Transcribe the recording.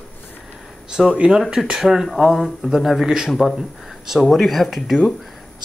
So in order to turn on the navigation button, so what you have to do,